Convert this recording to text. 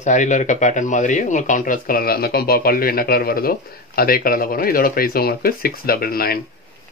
சாரியில் இருக்க பேட்டர்ன் மாதிரியே உங்களுக்கு கான்ட்ராஸ்ட் கலரில் அந்த பல்லு என்ன கலர் வருதோ அதே கலரில் வரும். இதோட ப்ரைஸ் உங்களுக்கு 699.